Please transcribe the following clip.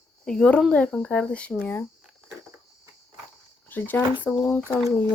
Yorum da yapın kardeşim ya. Ricanızda bulunsanız.